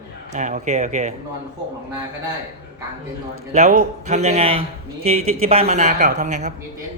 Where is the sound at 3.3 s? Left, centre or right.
Right.